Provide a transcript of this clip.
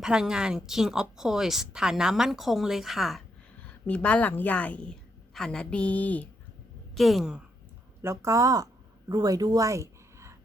พลังงาน King of Coins ฐานะมั่นคงเลยค่ะ มีบ้านหลังใหญ่ ฐานะดี เก่ง แล้วก็รวยด้วย